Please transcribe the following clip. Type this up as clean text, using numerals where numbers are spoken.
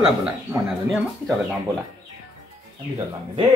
ব'লা ব'লা মইনাজনী, আমাৰ ভিতৰলৈ যাওঁ ব'লা, ভিতৰলৈ যাওঁগৈ দেই।